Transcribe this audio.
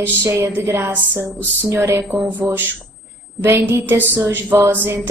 Cheia de graça, o Senhor é convosco. Bendita sois vós entre